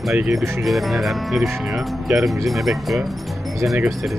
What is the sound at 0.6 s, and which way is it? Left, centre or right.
A woman's voice, centre.